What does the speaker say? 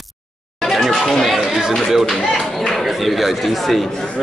Daniel Cormier is in the building. Here we go, DC.